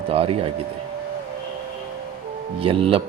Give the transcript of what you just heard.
ದಾರಿಯಾಗಿದೆ. ಎಲ್ಲ.